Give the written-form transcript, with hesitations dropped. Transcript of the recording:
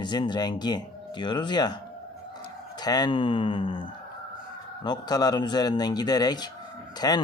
Rengi diyoruz ya. Ten noktaların üzerinden giderek ten.